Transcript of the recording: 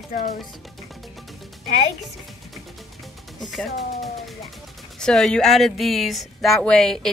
Those pegs. Okay. So, yeah. So you added these, that way it